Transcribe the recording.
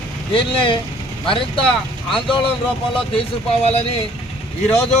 దీన్ని మరింత ఆందోళన రూపంలో తీసుకుపోవాలని ఈరోజు.